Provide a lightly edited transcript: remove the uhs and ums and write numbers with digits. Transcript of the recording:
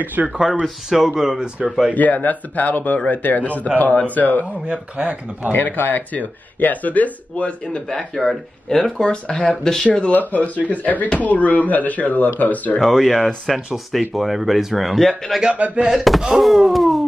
Picture. Carter was so good on his dirt bike. Yeah, and that's the paddle boat right there, and this is the pond. So, oh, we have a kayak in the pond. And a kayak too. Yeah, so this was in the backyard, and then of course I have the Share the Love poster, because every cool room has a Share the Love poster. Oh yeah, essential staple in everybody's room. Yeah, and I got my bed. Oh.